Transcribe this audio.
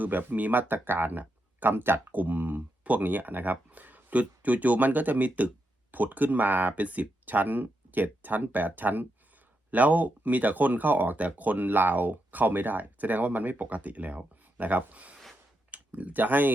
แบบมีมาตรการนะกำจัดกลุ่มพวกนี้นะครับ จู่ๆมันก็จะมีตึกผุดขึ้นมาเป็น10ชั้น7ชั้น8ชั้น แล้วมีแต่คนเข้าออกแต่คนลาวเข้าไม่ได้ แสดงว่ามันไม่ปกติแล้วนะครับ จะให้